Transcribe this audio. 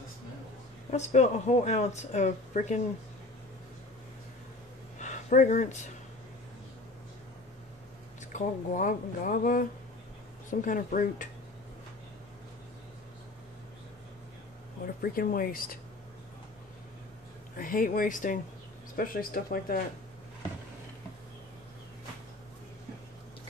I spilled a whole ounce of freaking fragrance. It's called guava, some kind of fruit. What a freaking waste. I hate wasting, especially stuff like that.